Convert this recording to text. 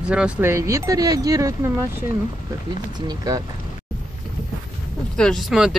Взрослая Вита реагирует на машину. Как видите, никак. Ну что же, смотрим.